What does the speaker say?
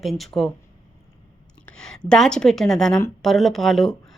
పెంచుకో. దాచిపెట్టిన ధనం పరుల పాలు.